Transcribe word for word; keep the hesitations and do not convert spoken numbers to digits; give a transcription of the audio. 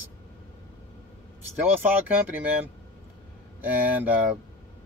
Still a solid company, man. And uh,